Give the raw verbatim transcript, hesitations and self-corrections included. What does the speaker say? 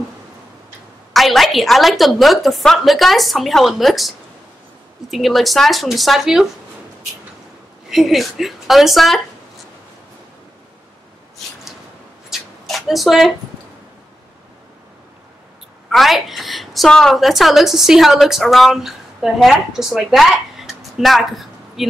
I like it. I like the look, the front look, guys. Tell me how it looks. You think it looks nice from the side view? Other side. This way. Alright, so that's how it looks. Let's see how it looks around the head, just like that. Now, I could, you